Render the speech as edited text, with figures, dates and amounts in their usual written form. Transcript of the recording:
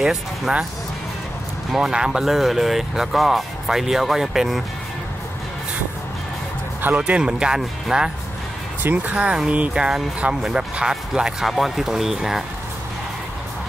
S นะ หม้อน้ำเบ้อเร่อเลย แล้วก็ไฟเลี้ยวก็ยังเป็น ฮาโลเจนเหมือนกันนะ ชิ้นข้างมีการทำเหมือนแบบ part ลายคาร์บอนที่ตรงนี้นะฮะ